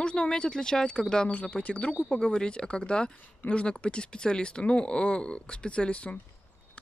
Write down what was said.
Нужно уметь отличать, когда нужно пойти к другу поговорить, а когда нужно пойти к специалисту. Ну, к специалисту.